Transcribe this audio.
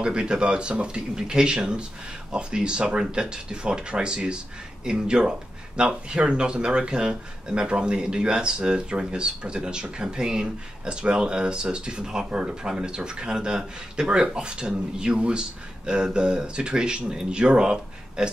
A bit about some of the implications of the sovereign debt default crisis in Europe. Now, here in North America, Mitt Romney in the US during his presidential campaign, as well as Stephen Harper, the Prime Minister of Canada, they very often use the situation in Europe as